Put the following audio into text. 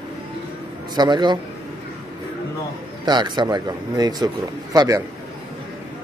Samego? No. Tak, samego. Mniej cukru. Fabian.